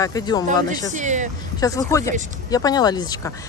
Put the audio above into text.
Так, идем, ладно, сейчас. Сейчас выходим. Я поняла, Лизочка.